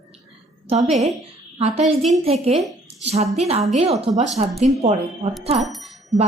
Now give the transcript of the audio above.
তবে 28 দিন থেকে 7 দিন আগে অথবা 7 দিন পরে, অর্থাৎ।